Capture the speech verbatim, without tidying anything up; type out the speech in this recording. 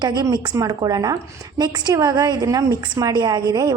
Mix ಮಾಡ್ಕೊಳ್ಳೋಣ. Next ಇವಾಗ ಇದನ್ನು ಮಿಕ್ಸ್ ಮಾಡಿ ಆಗಿದೆ.